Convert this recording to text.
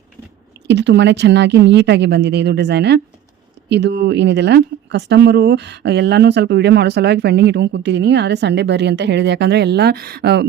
ಇದು ತುಂಬಾ ಚೆನ್ನಾಗಿ ನೀಟಾಗಿ ಬಂದಿದೆ ಇದು ಡಿಸೈನ್. ಇದು ಏನಿದೆಲ್ಲ, ಕಸ್ಟಮರು ಎಲ್ಲನೂ ಸ್ವಲ್ಪ ವಿಡಿಯೋ ಮಾಡೋ ಸಲುವಾಗಿ ಪೆಂಡಿಂಗ್ ಇಟ್ಕೊಂಡು ಕೂತಿದ್ದೀನಿ. ಆದರೆ ಸಂಡೇ ಬರ್ರಿ ಅಂತ ಹೇಳಿದೆ, ಯಾಕಂದರೆ ಎಲ್ಲ.